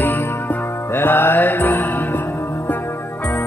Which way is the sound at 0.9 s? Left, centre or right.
Left.